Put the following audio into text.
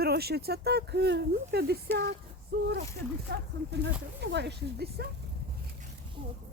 Вирощується так, ну, 50, 40, 50 сантиметрів, буває 60. От.